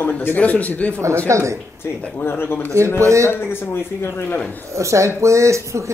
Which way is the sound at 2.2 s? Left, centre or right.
Left.